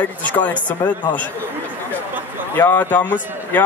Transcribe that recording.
Eigentlich gar nichts zu melden hast. Ja, da muss, ja.